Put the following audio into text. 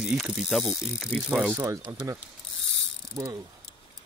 He could be double. He could be 12. Nice size. I'm gonna. Whoa.